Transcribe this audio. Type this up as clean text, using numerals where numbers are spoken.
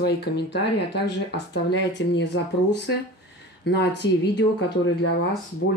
Свои комментарии, а также оставляйте мне запросы на те видео, которые для вас более.